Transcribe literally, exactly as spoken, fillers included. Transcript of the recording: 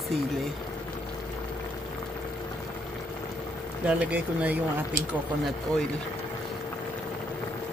Sili. Lalagay ko na yung ating coconut oil.